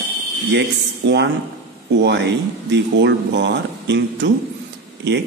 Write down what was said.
X1 y the whole bar into x.